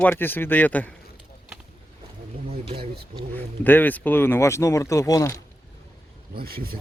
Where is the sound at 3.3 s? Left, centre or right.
Centre.